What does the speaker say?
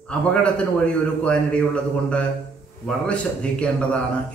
അപകടത്തിന് വഴിയൊരുക്കുവാനിടയുള്ളത് കൊണ്ട് വളരെ ശ്രദ്ധിക്കേണ്ടതാണ്.